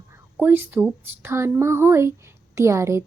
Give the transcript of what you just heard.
કોઈ શુભ સ્થાનમાં હોય ત્યારે.